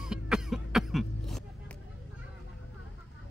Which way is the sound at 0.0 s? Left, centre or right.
Centre.